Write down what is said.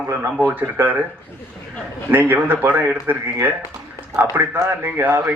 உங்களை நம்ப வச்சிருக்காரு. நீங்கள் வந்து படம் எடுத்திருக்கீங்க. அப்படித்தான் நீங்கள் ஆவீங்க.